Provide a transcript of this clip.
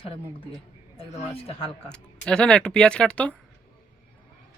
ছাড়ে মুখ দিয়ে একদম আজকে হালকা। এসো না, একটু পেঁয়াজ কাটতো।